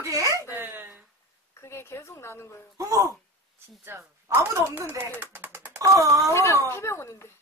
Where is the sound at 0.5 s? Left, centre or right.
Right.